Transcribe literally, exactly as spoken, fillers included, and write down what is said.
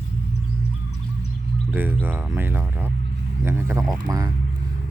ดื้อก็ไม่รอดหรอก ยังไงก็ต้องออกมา